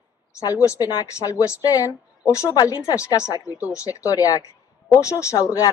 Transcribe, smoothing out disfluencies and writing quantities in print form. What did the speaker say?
Salbuespenak salbuespen, oso baldintza eskasak ditu sektoreak, oso zaurgarri.